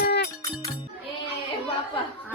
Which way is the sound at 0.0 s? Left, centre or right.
Left.